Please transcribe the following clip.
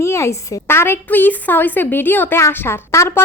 নিয়ে আইছে। তার একটু ইচ্ছা হইছে ভিডিওতে আসার। তারপর।